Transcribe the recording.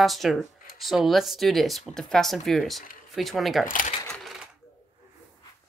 Faster. So let's do this with the Fast and Furious. 3, 2, 1, go.